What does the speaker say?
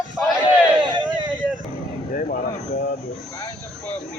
Jai Maharashtra.